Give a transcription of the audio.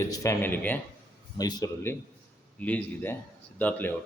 Rich ಫ್ಯಾಮಿಲಿಗೆ ಮೈಸೂರಲ್ಲಿ ಲೀಸ್ಗಿದೆ, Siddhartha layout.